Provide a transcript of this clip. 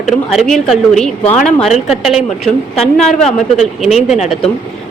மற்றும் அறிவியல் கல்லூரி, வானம் அறக்கட்டளை மற்றும் தன்னார்வ அமைப்புகள் இணைந்து நடத்தும்.